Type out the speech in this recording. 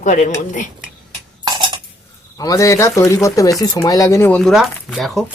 কুকারের মধ্যে। আমাদের এটা তৈরি করতে বেশি সময় লাগেনি বন্ধুরা, দেখো।